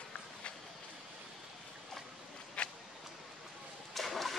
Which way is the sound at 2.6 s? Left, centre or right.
Left.